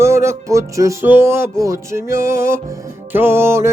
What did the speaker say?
벼락붙을 쏘아붙이며.